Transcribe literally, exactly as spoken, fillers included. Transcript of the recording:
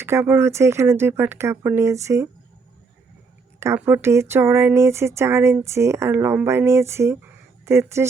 কাপড় হচ্ছে এখানে দুই পাট কাপড় নিয়েছি। কাপড়টি চড়ায় নিয়েছি চার ইঞ্চি আর লম্বায় নিয়েছি তেত্রিশ।